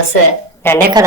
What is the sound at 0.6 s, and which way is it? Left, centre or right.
Speech, left.